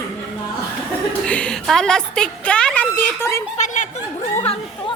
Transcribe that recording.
Alastik ka! Nandito rin pala itong bruhang to.